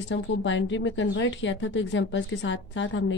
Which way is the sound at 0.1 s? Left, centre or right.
Left.